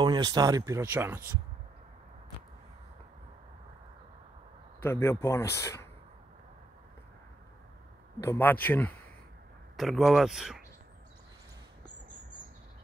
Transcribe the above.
On je stari Piroćanac. To je bio ponos. Domaćin, trgovac.